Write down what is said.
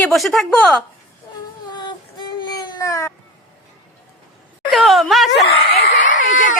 বসে থাকবো তো মাশাআল্লাহ, এই যে।